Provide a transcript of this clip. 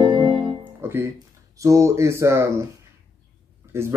Okay, so it's